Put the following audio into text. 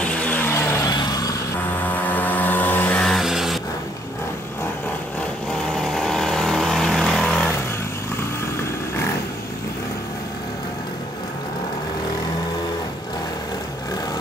(no speech)